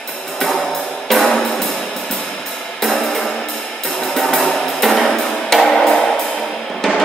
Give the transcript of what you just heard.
(no speech)